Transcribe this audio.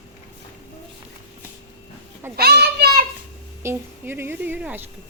Hadi ben İn. Yürü yürü yürü aşkım.